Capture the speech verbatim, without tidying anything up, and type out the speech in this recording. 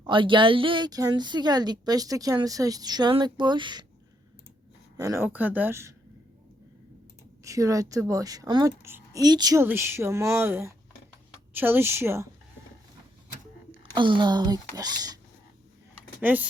Ay geldi. Kendisi geldi. İlk başta kendisi açtı. Şu anlık boş. Yani o kadar. Küratı boş. Ama iyi çalışıyor mavi. Çalışıyor. Allahu Ekber. Neyse.